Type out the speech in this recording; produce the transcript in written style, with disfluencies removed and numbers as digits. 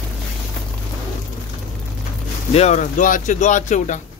दे और दो अच्छे उठा।